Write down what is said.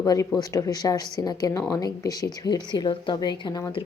বাড়ি পোস্ট অফিসে আসছি না কেন, অনেক বেশি ভিড় ছিল। তবে এখানে আমাদের।